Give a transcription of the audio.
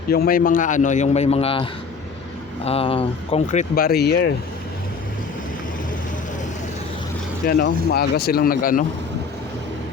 Yung may mga ano, yung may mga concrete barrier. Yan oh, maaga silang nag-ano.